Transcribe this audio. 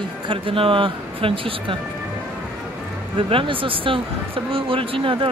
Kardynała Franciszka. Wybrany został, to były urodziny.